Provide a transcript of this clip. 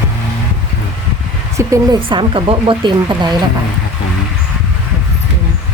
ครับ สิเป็นเลข3ก็บ่เต็มปานใดนะคะ ใช่ครับผม เต็ม